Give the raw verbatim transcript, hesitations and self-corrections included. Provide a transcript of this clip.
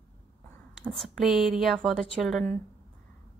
It's a play area for the children.